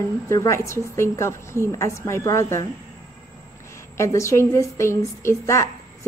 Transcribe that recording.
The right to think of him as my brother. And the strangest thing is that.